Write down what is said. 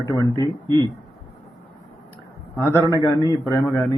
ఈ ఆదరణ కానీ ప్రేమ కానీ.